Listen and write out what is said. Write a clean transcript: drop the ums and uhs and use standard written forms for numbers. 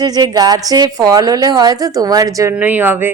যে গাছে ফল হলে হয়তো তোমার জন্যই হবে।